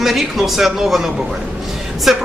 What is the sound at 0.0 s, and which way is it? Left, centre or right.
A man's voice, centre.